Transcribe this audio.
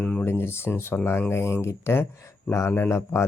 முடிஞ்சிருச்சுன்னு சொன்னாங்க என்கிட்ட. நான் அண்ணனை பார்த்து.